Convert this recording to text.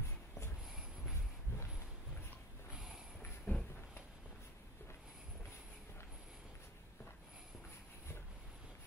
(no speech)